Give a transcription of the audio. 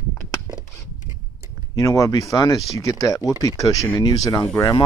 You know what would be fun is you get that whoopee cushion and use it on Grandma.